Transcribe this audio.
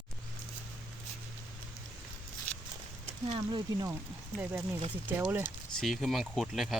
งามเลยพี่น้อง ได้แบบนี้ก็สิแจ๋วเลย สีคือมังคุดเลยครับ